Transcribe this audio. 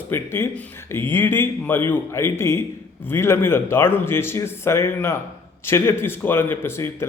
పెట్టి ఈడీ మరియు IT వీళ్ళ మీద దాడులు చేసి సరైన చర్య తీసుకోవాలని చెప్పేసి.